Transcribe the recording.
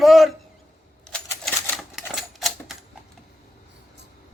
Bor.